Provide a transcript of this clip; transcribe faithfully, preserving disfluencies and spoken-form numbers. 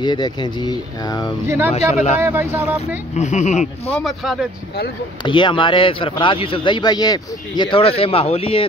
ये देखें जी, ये नाम क्या बताया भाई साहब आपने? मोहम्मद खालिद जी। ये हमारे सरफराज यूसुफज़ई भाई हैं, ये थोड़े से माहौली हैं।